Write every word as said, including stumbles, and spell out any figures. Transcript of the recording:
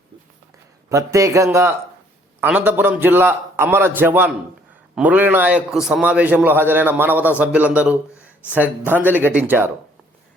ప్రత్యేకంగా అనంతపురం జిల్లా అమర జవాన్ మురళీనాయక్ సమావేశంలో హాజరైన మానవతా సభ్యులందరూ శ్రద్ధాంజలి ఘటించారు.